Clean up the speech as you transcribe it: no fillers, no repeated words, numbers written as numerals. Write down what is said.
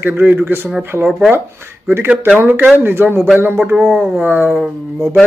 Secondary এডুকেশ্যনৰ ফালৰ পৰা। গতিকে তেওঁলোকে নিজৰ মোবাইল নম্বৰটো মোবাইল।